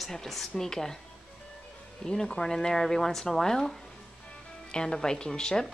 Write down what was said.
Just have to sneak a unicorn in there every once in a while, and a Viking ship.